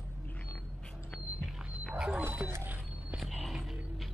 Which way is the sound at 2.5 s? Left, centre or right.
Right.